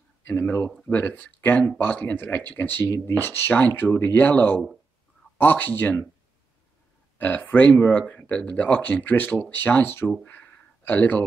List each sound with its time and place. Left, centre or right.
0.3 s speech: left
2.8 s speech: left
7.2 s speech: left
10.2 s a sound: left